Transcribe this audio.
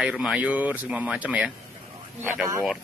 Sayur mayur semua macam ya. Ada Iya, Pak.